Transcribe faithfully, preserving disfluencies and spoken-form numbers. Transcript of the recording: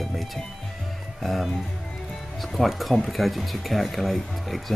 Meeting. Um, it's quite complicated to calculate exactly.